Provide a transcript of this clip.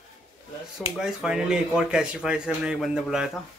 So guys finally एक और Cashify से हमने एक बंदा बुलाया था।